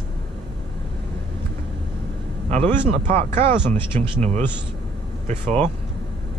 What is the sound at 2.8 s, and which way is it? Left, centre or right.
Speech, right.